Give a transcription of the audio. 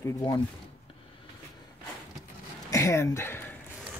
With one hand.